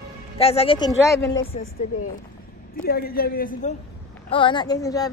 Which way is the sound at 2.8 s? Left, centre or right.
Left.